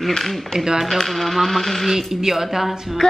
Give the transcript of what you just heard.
Edoardo con una mamma così idiota, cioè.